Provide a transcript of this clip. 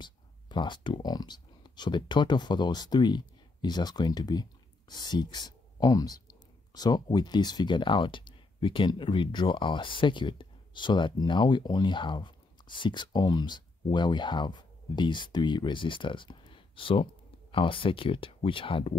Plus 2 ohms. So the total for those three is just going to be 6 ohms. So with this figured out, we can redraw our circuit so that now we only have 6 ohms where we have these three resistors. So our circuit, which had